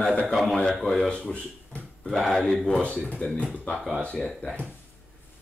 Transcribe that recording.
Näitä kamoja, kun joskus vähän yli vuosi sitten niin kuin takaisin, että.